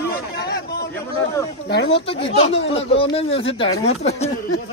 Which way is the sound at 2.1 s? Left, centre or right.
Centre.